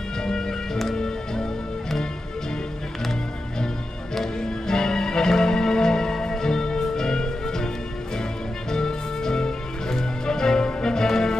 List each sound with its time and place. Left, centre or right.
0.2 s music: centre
4.1 s music: centre